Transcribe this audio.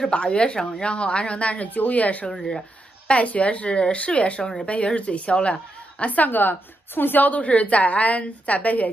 是8月生，然后俺胜男是9月生日，白雪是10月生日，白雪是最小的。俺三个从小都是在白雪。